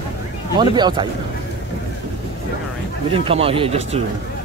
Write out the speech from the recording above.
I want to be outside. We didn't come out here just to.